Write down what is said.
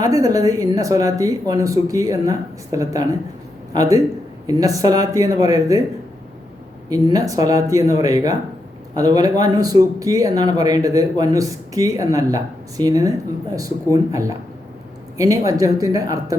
ആദ്യത്തുള്ളത് ഇന്ന സ്വലാത്തി വനുസുക്കി എന്ന സ്ഥലത്താണ്. അത് ഇന്ന സ്വലാത്തി എന്ന് പറയരുത്, ഇന്ന സ്വലാത്തി എന്ന് പറയുക. അതുപോലെ വനുസുക്കി എന്നാണ് പറയേണ്ടത്, വനുസ്കി എന്നല്ല. സീനിന് സുക്കൂൻ അല്ല. ഇനി വജ്ജഹത്തിന്റെ അർത്ഥം.